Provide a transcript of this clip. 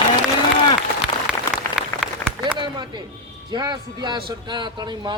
એના માટે જ્યાં સુધી આ સરકાર ત્રણેય.